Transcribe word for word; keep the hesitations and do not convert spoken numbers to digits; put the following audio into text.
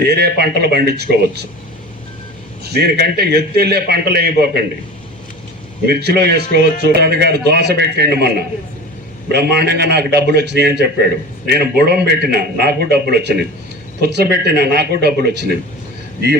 వేరే పంటలు పండించుకోవచ్చు. దీనికంటే ఎత్తెళ్ళే పంటలు వేయబోకండి. మిర్చిలో వేసుకోవచ్చు. గారు దోశ పెట్టిండు మొన్న, బ్రహ్మాండంగా నాకు డబ్బులు వచ్చినాయి అని చెప్పాడు. నేను బుడం పెట్టినా నాకు డబ్బులు వచ్చినాయి, పుచ్చ పెట్టినా నాకు డబ్బులు వచ్చినాయి. ఈ.